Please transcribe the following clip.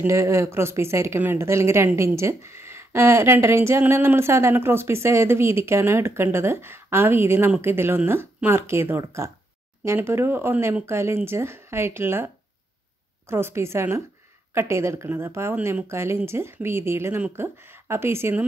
Cross പീസായിരിക്കും വേണ്ടത്, അല്ലെങ്കിൽ 2 inch, 2.5 inch, അങ്ങനെ നമ്മൾ സാധാരണ ക്രോസ് പീസ് ഏത് വീതിക്കാണ് എടുക്കേണ്ടത് ആ വീതി നമുക്ക് ഇതിലൊന്ന് മാർക്ക് ചെയ്ത് കൊടുക്കാം. ഞാനിപ്പോൾ ഒരു 1.75 ഇഞ്ച് ആയിട്ടുള്ള ക്രോസ് പീസാണ് കട്ട് ചെയ്തെടുക്കുന്നത്. അപ്പോൾ ആ 1.75 ഇഞ്ച് വീതിയിൽ നമുക്ക് ആ പീസിൽ നിന്ന്